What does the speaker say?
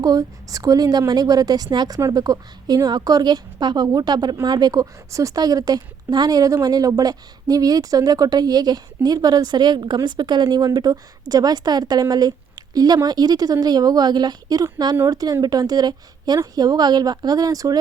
ಮಗು ಸ್ಕೂಲಿಂದ ಮನೆಗೆ ಬರುತ್ತೆ, ಸ್ನ್ಯಾಕ್ಸ್ ಮಾಡಬೇಕು, ಇನ್ನು ಅಕ್ಕೋರಿಗೆ ಪಾಪ ಊಟ ಮಾಡಬೇಕು, ಸುಸ್ತಾಗಿರುತ್ತೆ. ನಾನೇ ಇರೋದು ಮನೇಲಿ ಒಬ್ಬಳೇ, ನೀವು ಈ ರೀತಿ ತೊಂದರೆ ಕೊಟ್ಟರೆ ಹೇಗೆ? ನೀರು ಬರೋದು ಸರಿಯಾಗಿ ಗಮನಿಸ್ಬೇಕಲ್ಲ ನೀವು ಅಂದ್ಬಿಟ್ಟು ಜಬಾಯಿಸ್ತಾ ಇರ್ತಾಳೆ ಮಲ್ಲಿ. ಇಲ್ಲಮ್ಮ, ಈ ರೀತಿ ತೊಂದರೆ ಯಾವಾಗೂ ಆಗಿಲ್ಲ, ಇರು ನಾನು ನೋಡ್ತೀನಿ ಅಂದ್ಬಿಟ್ಟು ಅಂತಿದ್ರೆ, ಏನೋ ಯಾವಾಗೂ ಆಗಿಲ್ವಾ, ಹಾಗಾದರೆ ನಾನು ಸುಳ್ಳು.